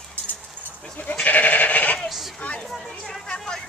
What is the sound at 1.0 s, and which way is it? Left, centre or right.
Goat, left.